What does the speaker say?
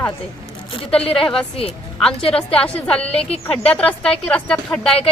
राहते, मी तिथली रहिवासी आहे. आमचे रस्ते असे झालेले की खड्ड्यात रस्ता आहे की रस्त्यात खड्डा आहे.